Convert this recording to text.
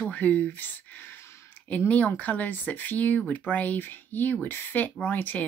Hooves. In neon colours that few would brave, you would fit right in.